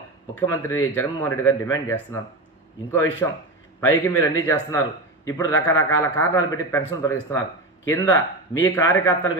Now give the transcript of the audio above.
ముఖ్యమంత్రి జగన్మోహన్ రెడ్డి గారు డిమాండ్ చేస్తున్నాను. ఇంకో విషయం, పైకి మీరు అన్నీ చేస్తున్నారు, ఇప్పుడు రకరకాల కారణాలు పెట్టి పెన్షన్ తొలగిస్తున్నారు. కింద మీ కార్యకర్తలు.